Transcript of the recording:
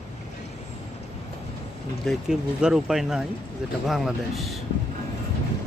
দেখে বোঝার উপায় নাই যেটা বাংলাদেশ।